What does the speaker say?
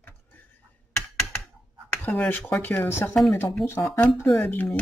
Après voilà, je crois que certains de mes tampons sont un peu abîmés.